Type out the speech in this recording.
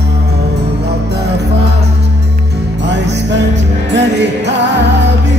Of Belfast, I spent many happy.